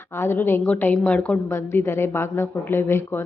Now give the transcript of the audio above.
ಆದ್ರೂ ಹೆಂಗೋ ಟೈಮ್ ಮಾಡ್ಕೊಂಡು ಬಂದಿದ್ದಾರೆ, ಬಾಗಿನ ಕೊಡಲೇಬೇಕು.